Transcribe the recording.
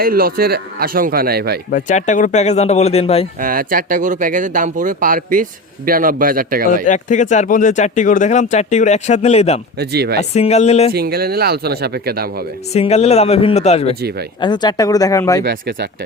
লসের আশঙ্কা নাই ভাই। ভাই, চারটা করে প্যাকেজ দামটা বলে দিন ভাই। চারটা গরু প্যাকেজের দাম পড়বে পার পিস 92,000 টাকা ভাই। 1 থেকে 4 পর্যন্ত চারটি করে দেখালাম, চারটি করে একসাথে নিলেই দাম। জি ভাই। আর সিঙ্গেল নিলে? সিঙ্গেলে নিলে আলোচনা সাপেক্ষে দাম হবে। সিঙ্গেল নিলে দামে ভিন্নতা আসবে। জি ভাই। আচ্ছা, চারটা করে দেখান ভাই। জি ভাই, আজকে চারটা।